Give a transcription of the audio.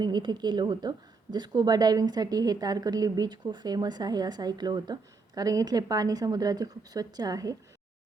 इथे केलं होतं. जे स्कुबा डायविंगसाठी हे तारकर्ली बीच खूप फेमस आहे असं ऐकलं होतं, कारण इथले पाणी समुद्राचे खूप स्वच्छ आहे.